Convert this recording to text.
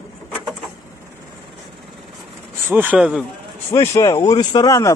Слушай, слушай, у ресторана.